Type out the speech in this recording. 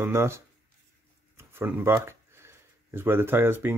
On that, front and back, is where the tyre's been.